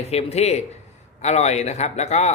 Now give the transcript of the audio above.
เค็มที่ อร่อยนะครับ แล้วก็